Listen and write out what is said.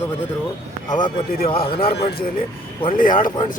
ಬಂದಿದ್ರು. ಅವಾಗ ಕೊಟ್ಟಿದ್ದೀವಿ. 16 ಪಾಯಿಂಟ್ಸಲ್ಲಿ ಓನ್ಲಿ 2 ಪಾಯಿಂಟ್ಸ್.